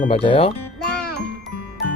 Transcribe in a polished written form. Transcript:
거 맞아요? 네.